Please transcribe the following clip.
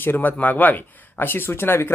मत मागवावे अशी सूचना.